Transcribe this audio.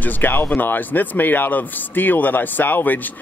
Is galvanized, and it's made out of steel that I salvaged.